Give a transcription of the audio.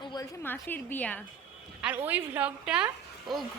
ও বলছে মাসির বিয়া, আর ওই ভ্লগটা ও।